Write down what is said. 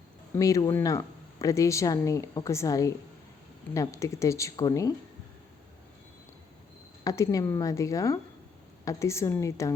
మీరు ఉన్న ప్రదేశాన్ని ఒకసారి జ్ఞప్తికి తెచ్చుకొని అతి నెమ్మదిగా, అతి సున్నితంగా.